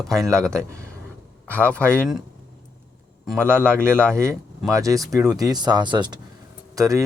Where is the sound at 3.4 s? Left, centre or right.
Centre.